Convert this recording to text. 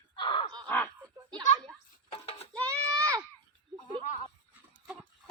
લે.